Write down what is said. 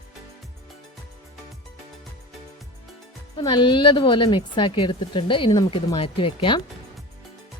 അപ്പോൾ നല്ലതുപോലെ മിക്സാക്കി എടുത്തിട്ടുണ്ട്. ഇനി നമുക്കിത് മാറ്റി വെക്കാം.